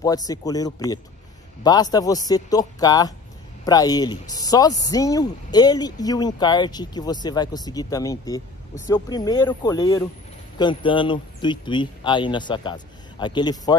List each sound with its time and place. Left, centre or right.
0.0 s speech: centre